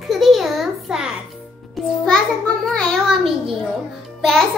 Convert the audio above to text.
Crianças. Faça como eu, amiguinho. Peça